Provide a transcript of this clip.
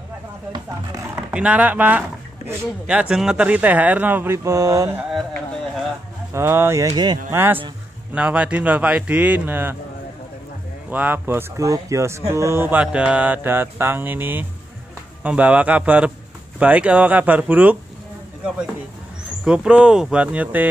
Pinarak, Pak. Ya ajeng ngeteri THR napa pripun? THR, RTH. Oh, iya nggih, Mas. Minal faidin wal faidin. Wah, bosku, kiosku pada datang ini membawa kabar baik atau kabar buruk? Iki apa iki? GoPro buat nyuting.